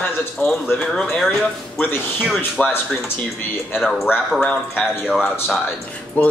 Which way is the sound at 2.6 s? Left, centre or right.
Left.